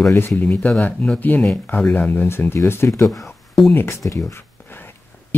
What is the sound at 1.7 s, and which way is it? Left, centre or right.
Speech, left.